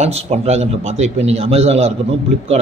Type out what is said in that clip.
பண்ணுறாங்கன்ற பார்த்தா இப்போ நீங்கள் அமேசானாக இருக்கட்டும், ஃப்ளிப்கார்ட்.